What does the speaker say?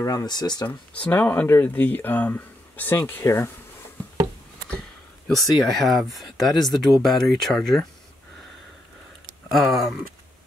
Around the system. So now under the sink here, you'll see I have, that is the dual battery charger.